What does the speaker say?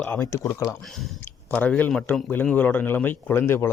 அமைத்து கொடுக்கலாம். பறவைகள் மற்றும் விலங்குகளோட நிலைமை குழந்தை போல.